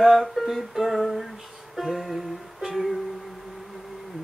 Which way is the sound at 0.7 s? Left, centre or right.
Centre.